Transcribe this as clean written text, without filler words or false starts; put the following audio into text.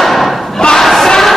Barça.